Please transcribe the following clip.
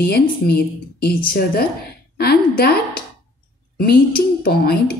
Meet each other, and that meeting point